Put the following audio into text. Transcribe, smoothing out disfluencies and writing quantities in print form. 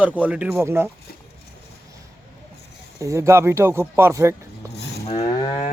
কোয়ালিটির বকনা। এই যে গাভীটাও খুব পারফেক্ট।